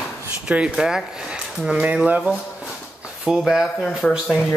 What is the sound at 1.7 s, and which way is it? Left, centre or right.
Speech, centre.